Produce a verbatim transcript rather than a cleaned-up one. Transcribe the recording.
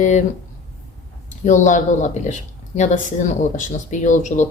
Yollarda olabilir. Ya da sizin uğraşınız bir yolculuk.